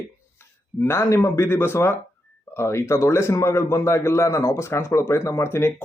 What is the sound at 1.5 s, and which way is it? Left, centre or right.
A man's voice, left.